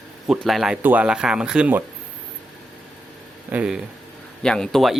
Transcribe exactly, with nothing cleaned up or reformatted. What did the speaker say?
ขุดหลาย ๆ ตัวราคามันขึ้นหมด เออ อย่างตัว